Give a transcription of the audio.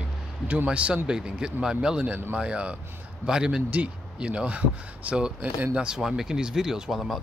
Doing my sunbathing, getting my melanin, my vitamin D, you know. So, and that's why I'm making these videos while I'm out.